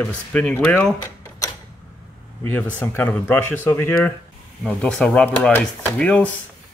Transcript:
We have a spinning wheel. We have some kind of a brushes over here. Now those are rubberized wheels.